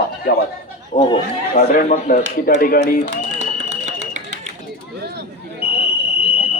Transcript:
क्या बात. हो हो, थर्ड रेड म्हटलं की त्या ठिकाणी.